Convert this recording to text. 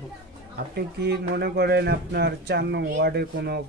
আপনি কি মনে করেন আপনার 4 নং ওয়ার্ডে কোনো